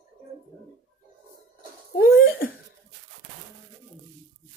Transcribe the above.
What?